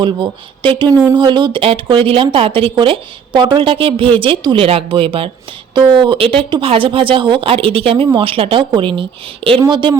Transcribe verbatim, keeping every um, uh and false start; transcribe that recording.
বলবো। তো একটু নুন হলুদ অ্যাড করে দিলাম তাড়াতাড়ি করে। পটলটাকে ভেজে তুলে রাখবো এবার। তো এটা একটু ভাজা ভাজা হোক, আর এদিকে আমি মশলাটাও করে নিই। এর মধ্যে।